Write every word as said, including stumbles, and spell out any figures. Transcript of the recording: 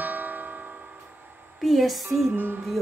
Pies indio.